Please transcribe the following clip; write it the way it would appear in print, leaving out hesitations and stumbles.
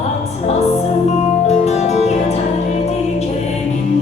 Atmasın yeter dikenin.